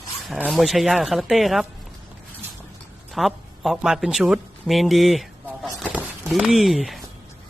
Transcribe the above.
มวยชายากับคาราเต้ครับ ท็อปออกหมัดเป็นชุด มีนดี ดี